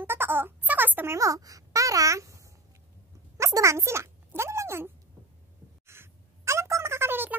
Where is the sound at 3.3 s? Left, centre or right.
Right.